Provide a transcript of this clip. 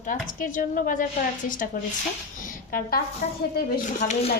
আজকের জন্য বাজার করার চেষ্টা করেছি, কারণ টাটকা খেতে বেশ ভালোই লাগে।